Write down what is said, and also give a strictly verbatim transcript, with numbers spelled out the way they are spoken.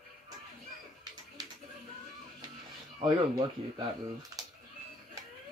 Oh, you're lucky with that move.